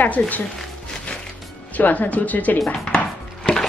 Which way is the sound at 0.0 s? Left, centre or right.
Left.